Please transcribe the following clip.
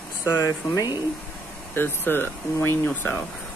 So for me, is to wean yourself.